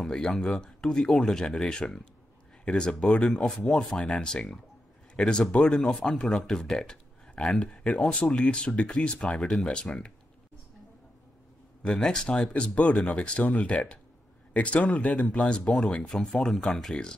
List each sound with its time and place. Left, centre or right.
0.0 s speech: centre
11.8 s speech: centre
16.0 s speech: centre